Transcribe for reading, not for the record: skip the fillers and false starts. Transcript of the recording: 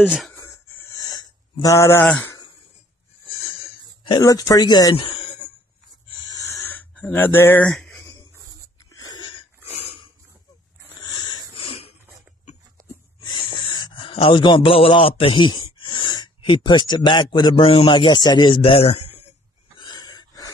But it looks pretty good. And right there. I was going to blow it off, but he pushed it back with a broom. I guess that is better.